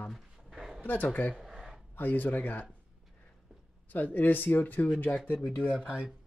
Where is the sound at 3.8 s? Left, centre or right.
Left.